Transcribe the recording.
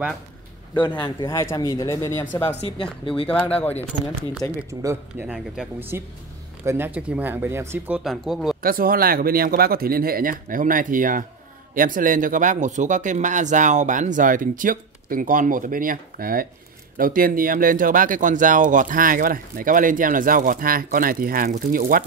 Bác đơn hàng từ 200.000 thì lên bên em sẽ bao ship nhé. Lưu ý các bác đã gọi điện không nhắn tin, tránh việc trùng đơn, nhận hàng kiểm tra cùng với ship. Cân nhắc trước khi mua hàng, bên em ship code toàn quốc luôn. Các số hotline của bên em các bác có thể liên hệ nhé. Đấy, hôm nay thì em sẽ lên cho các bác một số các cái mã dao bán rời từng chiếc, từng con một ở bên em. Đấy. Đầu tiên thì em lên cho các bác cái con dao gọt hai các bác này. Đấy, các bác lên cho em là dao gọt hai. Con này thì hàng của thương hiệu Watt.